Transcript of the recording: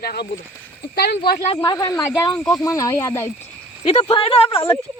તમે 5 લાખ મારા પાસે માજા કોક મને હવે યાદ આવી. એ તો ફાયદો આપણા.